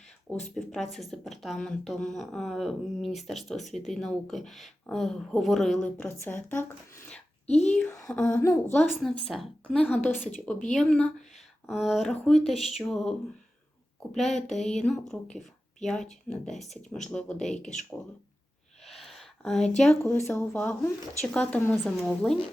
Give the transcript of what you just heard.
У співпраці з департаментом Міністерства освіти і науки говорили про це, так? І, ну, власне, все. Книга досить об'ємна. Рахуйте, що купляєте її, ну, років 5 на 10, можливо, деякі школи. Дякую за увагу. Чекатиму замовлень.